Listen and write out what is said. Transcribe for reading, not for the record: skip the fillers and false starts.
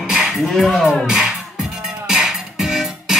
Yo.